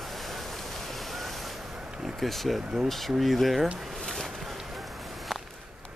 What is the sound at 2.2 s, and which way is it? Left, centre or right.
Speech, centre.